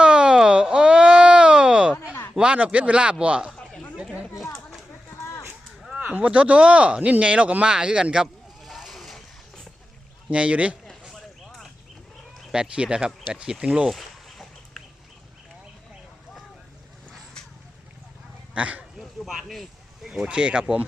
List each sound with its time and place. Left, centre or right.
0.0 s a sound: centre
2.3 s speech: right
3.6 s chatter: centre
6.1 s speech: right
8.6 s vehicle: centre
10.2 s speech: right
11.1 s a sound: centre
12.5 s speech: right
13.9 s chicken: centre
17.1 s a sound: centre
18.5 s speech: right
19.2 s speech: centre
20.1 s speech: centre